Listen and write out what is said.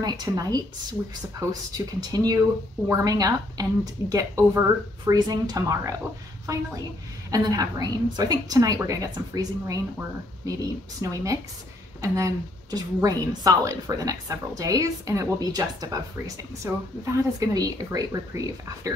Tonight, we're supposed to continue warming up and get over freezing tomorrow, finally, and then have rain. So I think tonight we're gonna get some freezing rain or maybe snowy mix, and then just rain solid for the next several days, and it will be just above freezing. So that is gonna be a great reprieve after.